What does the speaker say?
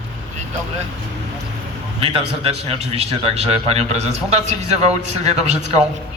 Dzień dobry. Witam serdecznie oczywiście także panią prezes Fundacji Widzewa Łódź Sylwię Dobrzycką.